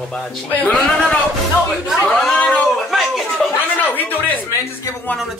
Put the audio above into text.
No, no, no, no, no. No, you do No, no, no, no. Mike, no, no, no. He do this, man. Just give him one on the